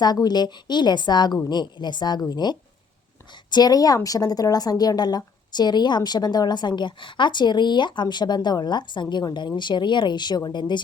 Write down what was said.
ലസാഗുവിനെ ഈ ലസാഗുവിനെ ചെറിയ അംശബന്ധത്തിലുള്ള സംഖ്യ ഉണ്ടല്ലോ, ചെറിയ അംശബന്ധമുള്ള സംഖ്യ, ആ ചെറിയ അംശബന്ധമുള്ള സംഖ്യ കൊണ്ട് അല്ലെങ്കിൽ ചെറിയ റേഷ്യോ കൊണ്ട് എന്ത്?